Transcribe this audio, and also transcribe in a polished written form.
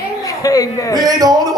Amen. We ain't the only